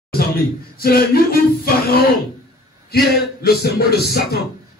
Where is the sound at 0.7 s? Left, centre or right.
Left.